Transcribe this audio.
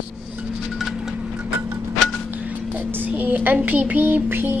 Let's see, MPP, P.